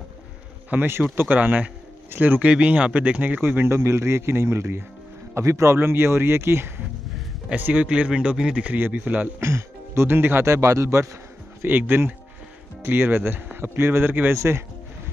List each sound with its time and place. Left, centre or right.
0.7 s speech: right
3.7 s speech: right
5.3 s a man's voice: right
5.8 s speech: right
7.4 s speech: right
8.7 s speech: right
9.4 s speech: right
10.0 s speech: right
10.4 s speech: right
11.6 s speech: right
14.3 s speech: right